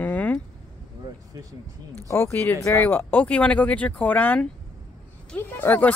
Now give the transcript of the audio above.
We're a fishing team. So. Oka, you did very well. Oka, you want to go get your coat on? Or go